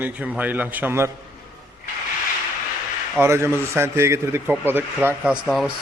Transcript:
Aleyküm, hayırlı akşamlar. Aracımızı senteye getirdik, topladık. Krank kasnağımız.